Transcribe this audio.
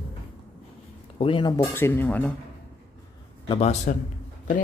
Huwag niyo nang buksin yung ano, labasan.